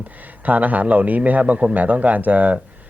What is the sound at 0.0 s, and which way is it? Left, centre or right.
Speech, right.